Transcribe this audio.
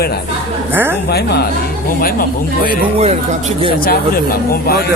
တာလေ ဟမ် မွန်ဘိုင်းမှာလေမွန်ဘိုင်းမှာဘုံကွဲ ဘုံကွဲတဲ့ကဖြစ်ခဲ့ ကြားဘူးတယ်မလားမွန်ဘိုင်း။